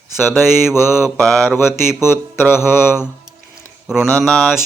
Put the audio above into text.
सदैव पार्वतीपुत्रः. ऋणनाश.